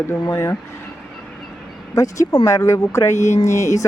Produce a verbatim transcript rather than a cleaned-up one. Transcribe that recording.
Думаю. Батьки померли в Україні і.